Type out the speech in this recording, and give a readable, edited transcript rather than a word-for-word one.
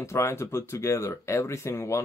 Trying to put together everything in one